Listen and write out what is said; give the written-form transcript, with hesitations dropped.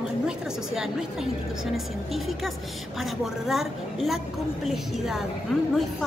En nuestra sociedad, en nuestras instituciones científicas, para abordar la complejidad. No es